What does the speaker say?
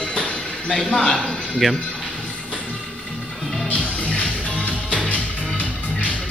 Megy már? Igen.